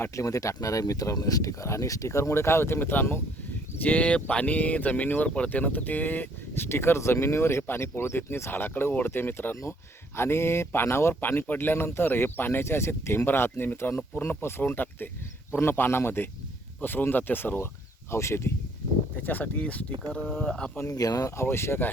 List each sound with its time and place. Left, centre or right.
0.1 s speech: left
3.8 s speech: left
10.2 s speech: left
11.1 s speech: left
18.1 s speech: left
19.1 s speech: left
20.3 s speech: centre
20.9 s speech: left
21.3 s speech: left